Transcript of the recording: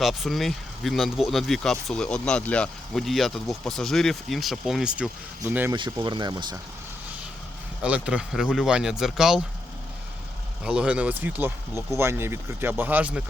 Капсульний, він на дві капсули, одна для водія та двох пасажирів, інша повністю, до неї ми ще повернемося. Електрорегулювання дзеркал, галогенове світло, блокування і відкриття багажника.